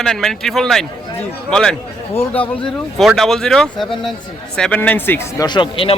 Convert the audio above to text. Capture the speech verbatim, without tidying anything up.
Nine মানে triple nine বলেন। Four double zero four double zero seven nine six. Seven nine six. দর্শক, এই।